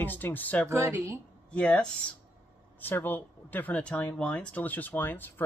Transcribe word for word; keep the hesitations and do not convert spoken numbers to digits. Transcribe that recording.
Tasting several, Goody. Yes, several different Italian wines, delicious wines from.